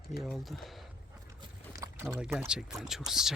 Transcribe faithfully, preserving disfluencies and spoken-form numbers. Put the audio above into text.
İyi oldu. Hava gerçekten çok sıcak.